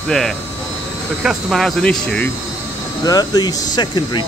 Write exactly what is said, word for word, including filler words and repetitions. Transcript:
There. The customer has an issue that the secondary